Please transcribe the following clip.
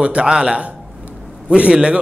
Wa tacaala wixii laga.